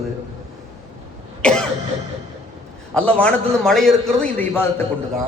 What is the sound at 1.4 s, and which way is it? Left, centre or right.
Cough, centre.